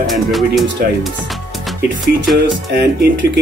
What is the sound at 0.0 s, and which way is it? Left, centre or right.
Speech, centre.